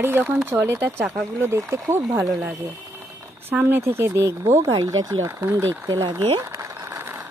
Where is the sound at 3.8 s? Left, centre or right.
Right.